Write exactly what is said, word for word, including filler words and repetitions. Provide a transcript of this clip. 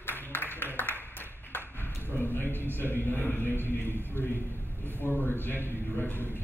And also, from nineteen seventy-nine to nineteen eighty-three, the former executive director of the